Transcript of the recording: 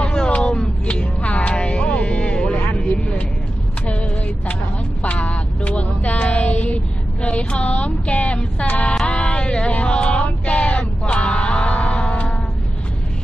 ลมกิ่งไผ่ โอ้โหเลยอันยิ้มเลย เคยสางฝากดวงใจ เคยหอมแก้มซ้ายและหอมแก้มขวา